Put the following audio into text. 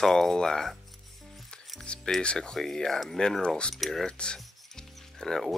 It's basically mineral spirits, and it